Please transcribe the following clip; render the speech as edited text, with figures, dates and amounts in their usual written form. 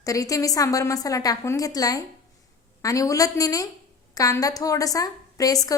तर इथे मी सांबार मसाला टाकून घेतला आहे आणि उलटणीने कांदा थोडासा प्रेस करून.